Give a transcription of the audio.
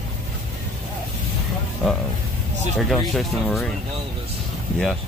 Uh-oh. Here goes Sister Marie. Yeah.